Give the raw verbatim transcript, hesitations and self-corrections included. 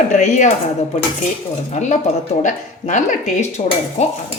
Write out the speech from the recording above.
Try ஆகாதபடிக்கு ஒரு நல்ல பதத்தோட நல்ல டேஸ்ட்டோடு இருக்கும். அது.